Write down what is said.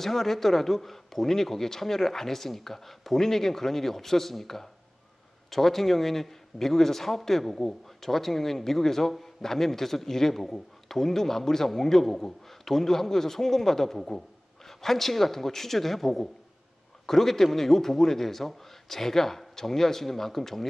생활을 했더라도 본인이 거기에 참여를 안 했으니까, 본인에겐 그런 일이 없었으니까. 저 같은 경우에는 미국에서 사업도 해보고, 저 같은 경우에는 미국에서 남의 밑에서 일해보고, 돈도 10,000불 이상 옮겨보고, 돈도 한국에서 송금 받아보고, 환치기 같은 거 취재도 해보고, 그렇기 때문에 이 부분에 대해서 제가 정리할 수 있는 만큼 정리.